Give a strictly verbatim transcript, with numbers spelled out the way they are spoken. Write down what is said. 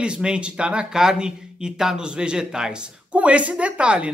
Infelizmente está na carne e está nos vegetais. Com esse detalhe,